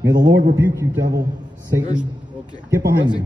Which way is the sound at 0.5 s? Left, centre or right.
Centre.